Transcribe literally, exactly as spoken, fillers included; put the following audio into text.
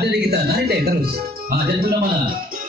Ada di kita, narik deh terus. Ah, jangan ke mana-mana.